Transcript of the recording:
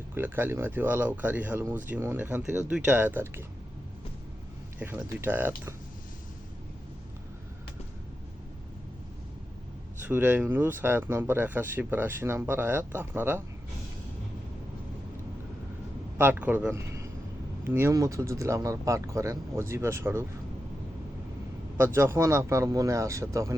কালিমাতি ওয়ালাউ কারিহাল মুজরিমুন, এখান থেকে দুইটা আয়াত আর কি, এখানে দুইটা আয়াত। সূরা ইউনুস আয়াত নম্বর 81 82 নম্বর আয়াত আপনারা পাঠ করবেন। নিয়ম মতো যদি আপনারা পাঠ করেন ওজিফা স্বরূপ, বা যখন আপনার মনে আসে তখন।